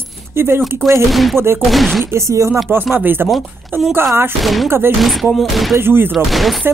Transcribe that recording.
E vejo o que que eu errei pra poder corrigir esse erro na próxima vez, tá bom? Eu nunca vejo isso como um prejuízo, tropa. Eu sempre